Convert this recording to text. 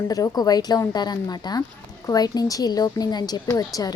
ఉండరు, కువైట్లో ఉంటారనమాట. కువైట్ నుంచి ఇల్లు ఓపెనింగ్ అని చెప్పి వచ్చారు.